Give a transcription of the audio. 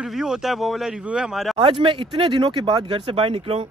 Review होता है वो वाला रिव्यू है हमारा। आज मैं इतने दिनों के बाद घर से बाहर निकला हूँ।